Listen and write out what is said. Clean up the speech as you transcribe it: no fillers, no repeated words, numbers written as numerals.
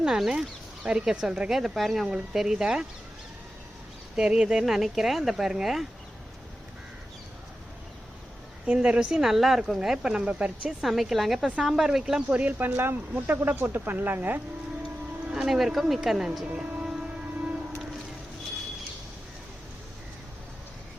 நான் பறிக்க சொல்கிறேங்க. இதை பாருங்கள், உங்களுக்கு தெரியுதா? தெரியுதுன்னு நினைக்கிறேன். இந்த பாருங்கள், இந்த ருசி நல்லா இருக்குங்க. இப்போ நம்ம பறித்து சமைக்கலாங்க. இப்போ சாம்பார் வைக்கலாம், பொரியல் பண்ணலாம், முட்டை கூட போட்டு பண்ணலாங்க. அனைவருக்கும் மிக்க நன்றிங்க.